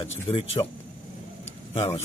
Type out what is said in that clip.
Cha Great Chok. Nga.